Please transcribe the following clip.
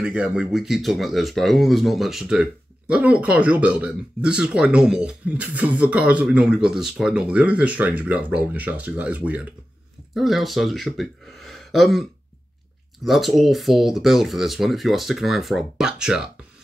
And again, we keep talking about this, but oh, there's not much to do. I don't know what cars you're building. This is quite normal. For the cars that we normally build, this is quite normal. The only thing that's strange is we don't have rolling chassis. That is weird. Everything else says it should be. That's all for the build for this one. If you are sticking around for a bat chat.